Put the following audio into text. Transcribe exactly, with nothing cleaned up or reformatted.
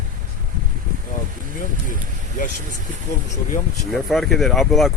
Ya bilmiyorum ki. Yaşımız kırk olmuş, oraya mı çıkalım? Ne fark eder? Abla.